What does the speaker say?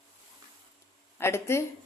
அடுத்து.